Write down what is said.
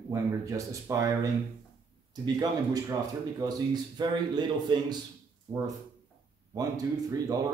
When we're just aspiring to become a bushcrafter, because these very little things worth $1, $2, $3.